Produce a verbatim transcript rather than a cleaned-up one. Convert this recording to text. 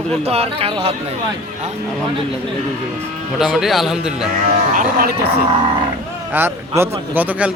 তো আর কারো হাত নাই। আলহামদুলিল্লাহ। মোটামুটি আলহামদুলিল্লাহ। আরো বাড়িতে আছে। আর গত- গতকাল।